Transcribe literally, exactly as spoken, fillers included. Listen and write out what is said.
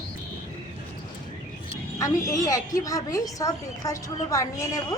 আমি এই একইভাবেই সব ব্রেকফাস্টগুলো বানিয়ে নেব।